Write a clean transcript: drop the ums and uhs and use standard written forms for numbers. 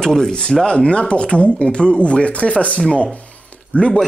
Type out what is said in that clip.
Tournevis. Là, n'importe où, on peut ouvrir très facilement le boîtier.